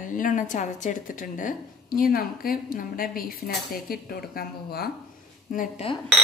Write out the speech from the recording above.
നല്ലോണം ചതച്ചെടുത്തിട്ടുണ്ട്. ഇനി നമുക്ക് നമ്മുടെ ബീഫിനകത്തേക്ക് ഇട്ട് കൊടുക്കാൻ പോവുക. എന്നിട്ട്.